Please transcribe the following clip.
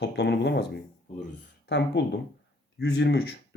Toplamını bulamaz mıyım? Buluruz. Tamam, buldum. 123.